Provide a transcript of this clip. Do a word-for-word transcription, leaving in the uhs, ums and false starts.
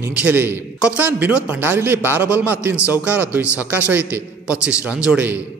खेले। कप्तान विनोद भण्डारीले बाह्र बलमा तीन चौका र दुई छक्का सहित पच्चिस रन जोडे।